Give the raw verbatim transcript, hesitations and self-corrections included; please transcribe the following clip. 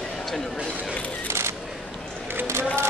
Pretend you're ready.